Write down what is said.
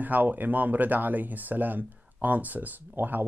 How Imam Ridha alayhi salam answers, or how